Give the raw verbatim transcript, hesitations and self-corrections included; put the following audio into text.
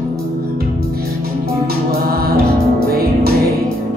And you are a way maker.